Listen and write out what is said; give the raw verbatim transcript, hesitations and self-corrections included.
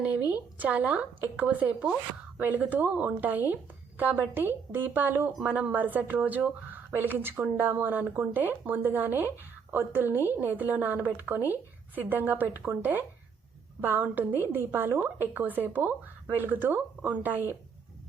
అనేవి చాలా ఎక్కువసేపు వెలుగుతూ ఉంటాయి. కాబట్టి దీపాలు మనం మరుసటి రోజు వెలిగించుకుందాము అని అనుకుంటే ముందుగానే ఒత్తుల్ని నేతిలో నానబెట్టుకొని సిద్ధంగా పెట్టుకుంటే బాగుంటుంది. దీపాలు ఎక్కువసేపు వెలుగుతూ ఉంటాయి.